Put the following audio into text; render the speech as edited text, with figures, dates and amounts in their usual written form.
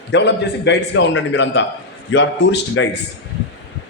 Develop చేసి గైడ్స్గా ఉండండి మీరంతా. You are tourist guides.